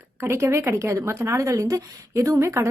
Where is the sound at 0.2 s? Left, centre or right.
Right.